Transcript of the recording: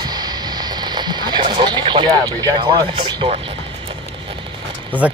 Yeah, but you got close. The